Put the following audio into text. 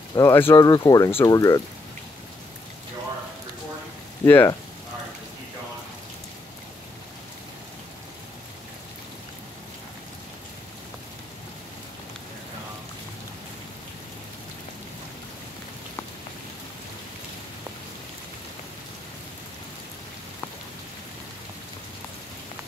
Well, I started recording, so we're good. You are recording? Yeah. All right, just keep going. Here it comes.